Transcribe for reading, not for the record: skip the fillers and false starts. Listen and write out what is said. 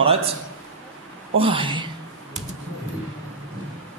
وهاي.